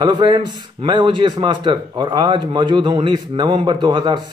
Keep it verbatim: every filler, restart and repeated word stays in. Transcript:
Hello friends, मैं हूं GS master और आज मौजूद हूं उन्नीस नवंबर दो हज़ार।